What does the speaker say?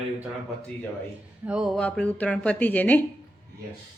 ઉત્તરાયણ પતી જવાય. હો, આપણી ઉત્તરાયણ પતી જાય ને. યસ.